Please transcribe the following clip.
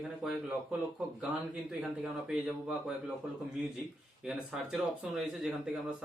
এখানে কয়েক লক্ষ লক্ষ গান কিন্তু এখান থেকে আমরা পেয়ে যাবো, বা কয়েক লক্ষ লক্ষ মিউজিক। এখানে সার্চের অপশন রয়েছে, যেখান থেকে আমরা